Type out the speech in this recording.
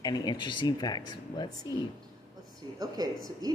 Any interesting facts? Let's see. Let's see. Okay, so